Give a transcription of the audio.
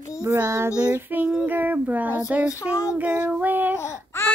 Brother finger, brother finger, where